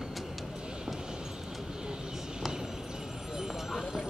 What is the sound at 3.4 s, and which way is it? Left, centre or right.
Clip-clop, centre.